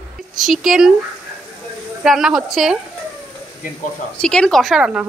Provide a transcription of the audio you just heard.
Chicken রান্না হচ্ছে, chicken কষা রান্না।